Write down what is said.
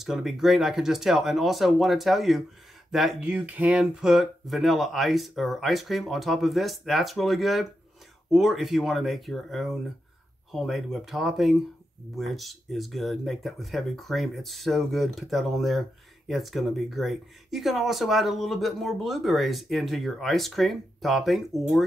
It's going to be great, I can just tell. And also want to tell you that you can put vanilla ice or ice cream on top of this. That's really good. Or if you want to make your own homemade whipped topping, which is good, make that with heavy cream. It's so good. Put that on there. It's going to be great. You can also add a little bit more blueberries into your ice cream topping, or